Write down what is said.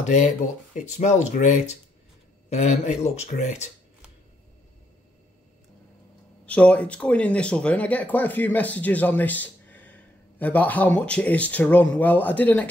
Date, but it smells great. It looks great. So it's going in this oven. I get quite a few messages on this about how much it is to run. Well, I did an